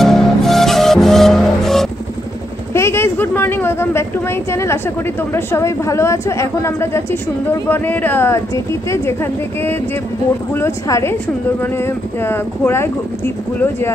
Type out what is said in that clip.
Hey guys, good morning, welcome back to my channel. আশা করি তোমরা সবাই ভালো আছো। এখন আমরা যাচ্ছি সুন্দরবনের জেটিতে, যেখান থেকে যে বোটগুলো ছাড়ে সুন্দরবনে ঘোরায় দ্বীপগুলো, যে।